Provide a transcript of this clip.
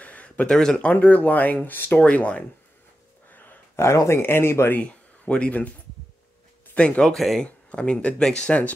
But there is an underlying storyline. I don't think anybody would even think, okay, I mean, it makes sense.